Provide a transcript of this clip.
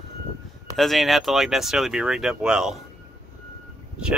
Doesn't even have to like necessarily be rigged up well.